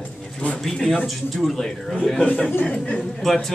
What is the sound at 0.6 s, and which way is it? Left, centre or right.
Speech, centre.